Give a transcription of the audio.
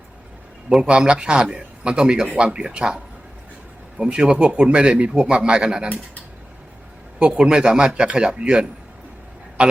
บนความรักชาติเนี่ย มันต้องมีกับความเกลียดชาติ ผมเชื่อว่าพวกคุณไม่ได้มีพวกมากมายขนาดนั้น พวกคุณไม่สามารถจะขยับเยื่อน